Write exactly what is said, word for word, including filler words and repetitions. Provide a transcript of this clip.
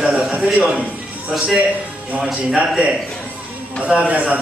ランドが勝てるように、そして日本一になって、また皆さん。